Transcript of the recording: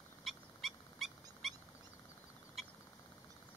(no speech)